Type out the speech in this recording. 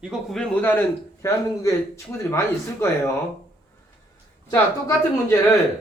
이거 구별 못하는 대한민국의 친구들이 많이 있을 거예요. 자, 똑같은 문제를.